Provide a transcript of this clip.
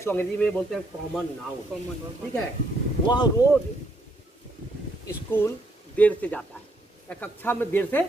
इसको अंग्रेजी में बोलते हैं कॉमन नाउन, ठीक है। वह रोज स्कूल देर से जाता है या कक्षा में देर से।